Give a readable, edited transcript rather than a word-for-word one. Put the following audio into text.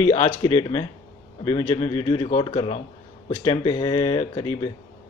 आज की रेट में, अभी मैं जब मैं वीडियो रिकॉर्ड कर रहा हूँ उस टाइम पे है करीब।